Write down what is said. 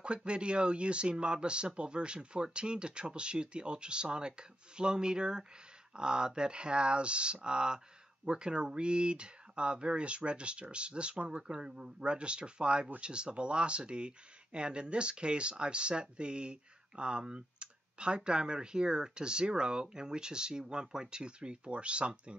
Quick video using ModbusSimple version 14 to troubleshoot the ultrasonic flow meter that has, we're going to read various registers. This one we're going to register 5, which is the velocity. And in this case, I've set the pipe diameter here to 0, and we should see 1.234 something.